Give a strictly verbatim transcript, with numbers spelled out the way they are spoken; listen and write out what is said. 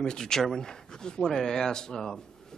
Mister Chairman, just wanted to ask, uh,